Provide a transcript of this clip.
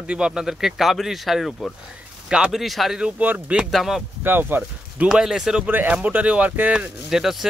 দিব আপনাদেরকে কাবেরী শাড়ির উপর, কাবেরী শাড়ির উপর বিগ ধামাকা অফার। দুবাই লেসের উপরে এমব্রয়ডারি ওয়ার্কের যেটা হচ্ছে।